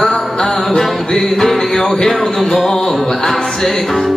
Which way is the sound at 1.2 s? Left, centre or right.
Centre.